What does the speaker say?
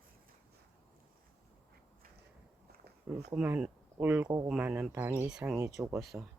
꿀고구마는 반 이상이 죽어서.